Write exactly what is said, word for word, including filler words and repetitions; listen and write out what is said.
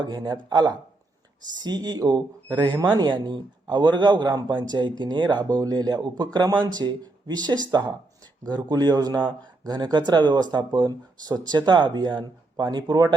घेण्यात आला. सीईओ रेहमान यांनी आवरगाव ग्रामपंचायतीने राबवलेल्या उपक्रमांचे, विशेषतः घरकुल योजना, घनकचरा व्यवस्थापन, स्वच्छता अभियान, पाणीपुरवठा.